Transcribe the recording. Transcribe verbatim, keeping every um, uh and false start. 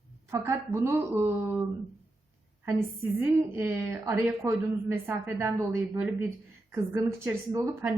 Fakat bunu e, hani sizin e, araya koyduğunuz mesafeden dolayı böyle bir kızgınlık içerisinde olup hani.